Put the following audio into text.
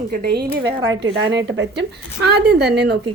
നിങ്ങൾക്ക് ഡെയിലി വെയറായിട്ട് ഇടാനായിട്ട് പറ്റും. ആദ്യം തന്നെ നോക്കി.